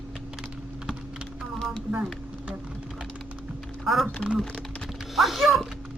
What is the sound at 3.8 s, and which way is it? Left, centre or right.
Music, centre.